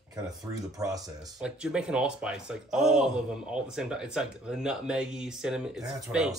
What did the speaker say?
Kind of through the process. Like Jamaican allspice, like all of them, all at the same time. It's like the nutmeggy cinnamon. It's That's what I was